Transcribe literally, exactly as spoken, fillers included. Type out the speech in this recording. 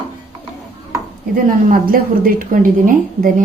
ಇದು ನಾನು ಮೊದಲೇ ಹುರಿದಿಟ್ಕೊಂಡಿದ್ದೀನಿ ಧನಿಯಾ.